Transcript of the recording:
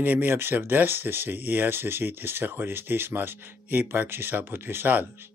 Είναι μια ψευδαίσθηση η αίσθηση της ξεχωριστής μας ύπαρξης από τους άλλους.